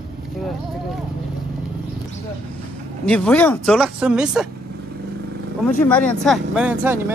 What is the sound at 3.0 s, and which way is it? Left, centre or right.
Speech, centre.